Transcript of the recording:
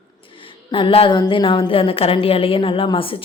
நல்லா அது வந்து நான் வந்து அந்த கரண்டியாலேயே நல்லா மசிச்சு.